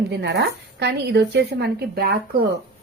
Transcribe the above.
8.5. కానీ ఇది వచ్చేసి మనకి బ్యాక్.